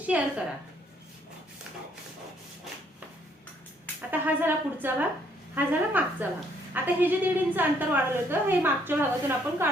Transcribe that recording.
Share करा. आता हा झाला पुढचा भाग, हा झाला मागचा भाग. आता हे जे 1.5 इंच अंतर वाढवलं होतं हे मागच्या भागातून आपण.